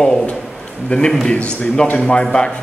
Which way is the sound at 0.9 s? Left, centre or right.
Left.